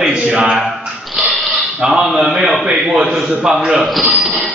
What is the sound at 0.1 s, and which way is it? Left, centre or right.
Speech, centre.